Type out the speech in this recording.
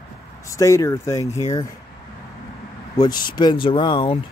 stator thing here, which spins around.